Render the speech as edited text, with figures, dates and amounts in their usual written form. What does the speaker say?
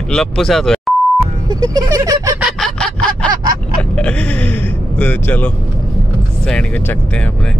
लप्पू साथ हो। तो चलो सैनी को चखते हैं अपने।